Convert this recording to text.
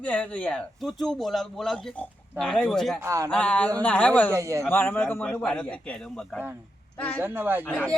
બે તો યાર. તું ચું બોલાવજે. બોલાય હોય. આ, ના, હે ભાઈ. મારા મને પાડી ગયા. કેરમ બગાડ. ધન્યવાદ.